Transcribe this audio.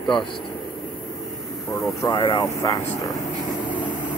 Dust, or it'll dry it out faster.